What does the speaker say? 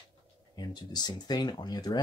And do the same thing on the other end.